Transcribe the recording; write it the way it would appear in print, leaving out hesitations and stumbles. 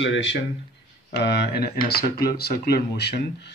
Acceleration in a circular motion.